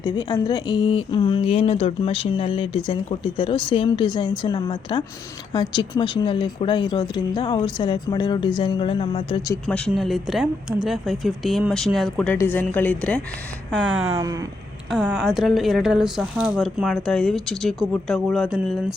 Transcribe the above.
ಅಂದರೆ ಈ ಏನು ದೊಡ್ಡ ಮಷಿನಲ್ಲಿ ಡಿಸೈನ್ ಕೊಟ್ಟಿದ್ದಾರೋ ಸೇಮ್ ಡಿಸೈನ್ಸು ನಮ್ಮ ಹತ್ರ ಚಿಕ್ಕ ಮಷಿನಲ್ಲಿ ಕೂಡ ಇರೋದ್ರಿಂದ ಅವ್ರು ಸೆಲೆಕ್ಟ್ ಮಾಡಿರೋ ಡಿಸೈನ್ಗಳು ನಮ್ಮ ಹತ್ರ ಚಿಕ್ಕ ಮಷಿನಲ್ಲಿದ್ದರೆ, ಅಂದರೆ 550 ಮಷಿನಲ್ಲಿ ಕೂಡ ಡಿಸೈನ್ಗಳಿದ್ದರೆ ಅದರಲ್ಲೂ ಎರಡರಲ್ಲೂ ಸಹ ವರ್ಕ್ ಮಾಡ್ತಾಯಿದ್ದೀವಿ. ಚಿಕ್ಕ ಚಿಕ್ಕ ಬುಟ್ಟಗಳು ಅದನ್ನೆಲ್ಲ.